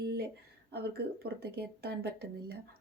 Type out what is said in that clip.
അവർക്ക് പുറത്തേക്ക് എത്താൻ പറ്റുന്നില്ല.